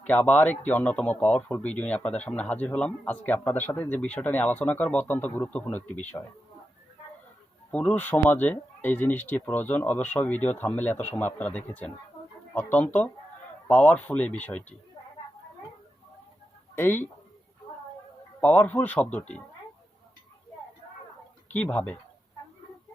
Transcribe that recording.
আবার একটি অন্যতম পাওয়ারফুল ভিডিও নিয়ে আপনাদের সামনে হাজির হলাম। আজকে আপনাদের সাথে যে বিষয়টা নিয়ে আলোচনা করবো অত্যন্ত গুরুত্বপূর্ণ একটি বিষয়। পুরুষ সমাজে এই জিনিসটি প্রয়োজন। অবশ্যই ভিডিও থাম্বনেলে এত সময় আপনারা দেখেছেন, অত্যন্ত পাওয়ারফুল এই বিষয়টি। এই পাওয়ারফুল শব্দটি কিভাবে?